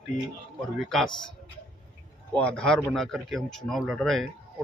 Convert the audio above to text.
और विकास को आधार बना करके हम चुनाव लड़ रहे हैं। और।